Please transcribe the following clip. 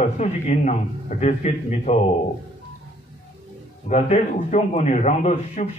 སུ་ཞིག་ཡིན་ནའང་བདེ་སྐྱིད་མི་ཐོབ། གལ་ཏེ་དབུ་སྐྱོང་ཀུན་ནི་རང་འདོད་ཤུགས་